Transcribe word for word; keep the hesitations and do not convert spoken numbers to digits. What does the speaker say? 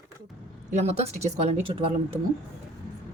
ఇలా మొత్తం స్టిచ్ చేసుకోవాలండి చుట్టూ వాళ్ళ మొత్తము.